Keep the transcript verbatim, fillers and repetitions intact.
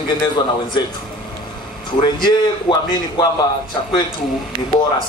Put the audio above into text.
Tengenezwa na wenzetu. Turejee kuamini kwamba cha kwetu ni bora.